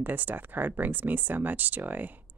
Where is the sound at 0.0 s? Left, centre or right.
Right.